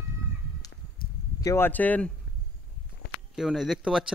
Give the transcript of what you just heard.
কেউ আছেন? কেউ নেই, দেখতে পাচ্ছেন।